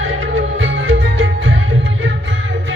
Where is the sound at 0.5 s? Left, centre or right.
Right.